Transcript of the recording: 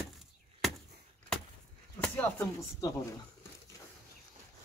Isı atım ısıt raporu.